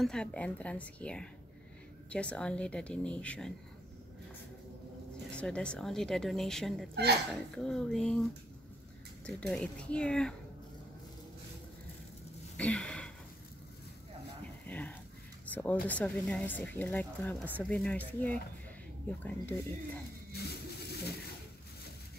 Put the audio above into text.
Don't have entrance here, just only the donation. So that's only the donation that you are going to do it here. Yeah. So all the souvenirs, if you like to have a souvenirs here, you can do it here.